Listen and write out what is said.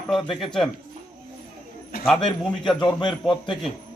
আপনারা দেখেছেন তাদের ভূমিকা জন্মের পর থেকে।